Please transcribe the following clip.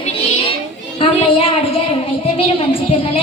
అమ్మయ్య అడిగారు. అయితే మీరు మంచి పిల్లలే.